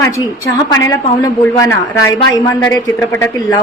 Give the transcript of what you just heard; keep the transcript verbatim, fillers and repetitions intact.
माझी, चहा पाण्याला पाहुणं बोलवाना, रायबा इमानदार या चित्रपटातील.